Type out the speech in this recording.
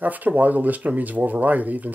After a while, the listener needs more variety than